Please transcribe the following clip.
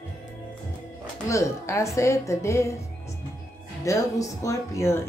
Look, I said the death, double Scorpio.